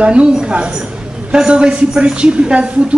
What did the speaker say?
La nuca, da dove si precipita il futuro.